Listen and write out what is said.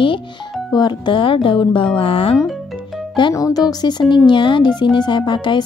wortel, daun bawang. Dan untuk seasoningnya di sini saya pakai